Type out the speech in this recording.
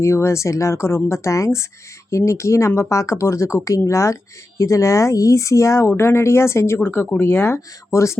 Viewers எல்லாருக்கும் ரொம்ப thanks. இன்றைக்கி நம்ம பார்க்க போகிறது குக்கிங் விலாக். இதில் ஈஸியாக உடனடியாக செஞ்சு கொடுக்கக்கூடிய ஒரு.